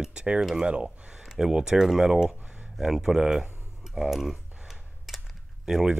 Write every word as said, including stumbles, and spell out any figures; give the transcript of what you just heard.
Tear the metal. It will tear the metal and put a, um, it'll either